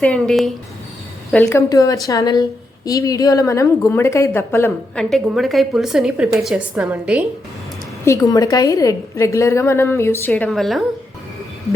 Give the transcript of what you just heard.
అండి, welcome to our channel. ఈ వీడియోలో మనం గుమ్మడికాయ దప్పలం అంటే గుమ్మడికాయ పులుసుని ప్రిపేర్ చేస్తున్నామండి. ఈ గుమ్మడికాయ రెగ్యులర్గా మనం యూస్ చేయడం వల్ల